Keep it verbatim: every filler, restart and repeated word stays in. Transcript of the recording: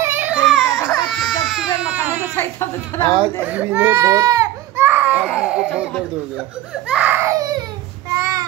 जब सुबह मकान में सही था तो आज युवी ने बहुत आज को बहुत दर्द हो गया।